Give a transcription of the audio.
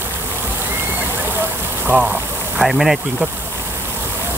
ก็ใครไม่แน่จริงก็